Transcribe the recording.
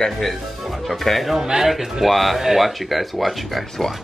At his watch, okay? It don't matter because watch you guys, watch you guys, watch.